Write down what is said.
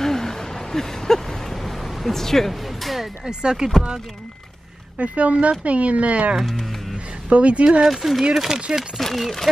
It's true. I said I suck at vlogging. I filmed nothing in there. But we do have some beautiful chips to eat.